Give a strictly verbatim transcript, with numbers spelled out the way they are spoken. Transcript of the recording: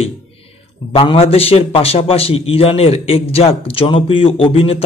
বাংলাদেশের পাশাপাশি ইরানের একঝাঁক জনপ্রিয় অভিনেতা।